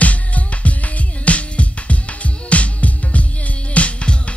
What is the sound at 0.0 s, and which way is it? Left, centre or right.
Music, left.